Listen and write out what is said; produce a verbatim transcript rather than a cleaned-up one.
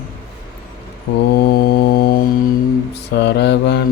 Om Saravana.